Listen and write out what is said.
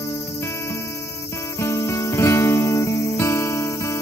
(no speech)